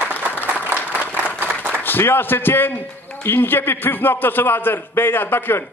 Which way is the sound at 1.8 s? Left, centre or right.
Left.